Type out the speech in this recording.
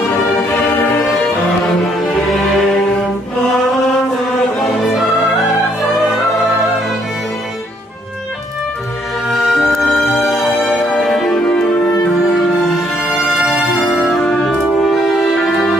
(no speech)